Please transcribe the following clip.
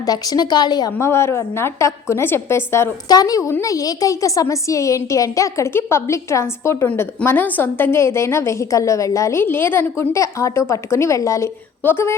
దక్షిణకాళి అమ్మవారు అన్నా టక్కున చెప్పేస్తారు. కానీ ఉన్న ఏకైక సమస్య ఏంటి అంటే అక్కడికి పబ్లిక్ ట్రాన్స్పోర్ట్ ఉండదు. మనం సొంతంగా ఏదైనా వెహికల్లో వెళ్ళాలి, లేదనుకుంటే ఆటో పట్టుకుని వెళ్ళాలి. ఒకవేళ